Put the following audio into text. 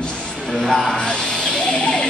Splash.